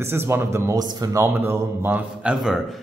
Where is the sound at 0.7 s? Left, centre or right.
Right.